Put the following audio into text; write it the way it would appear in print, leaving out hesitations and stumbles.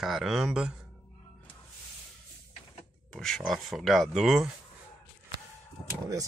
Caramba. Puxar o afogador. Vamos ver se